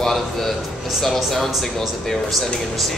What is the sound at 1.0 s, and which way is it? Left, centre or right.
Speech, centre.